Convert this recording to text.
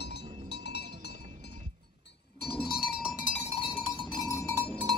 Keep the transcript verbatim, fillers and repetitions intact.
(no speech)